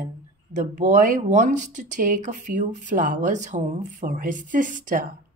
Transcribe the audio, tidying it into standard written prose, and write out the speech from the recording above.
The boy wants to take a few flowers home for his sister.